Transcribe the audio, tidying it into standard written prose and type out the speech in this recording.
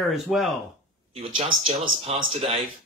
As well. You are just jealous, Pastor Dave.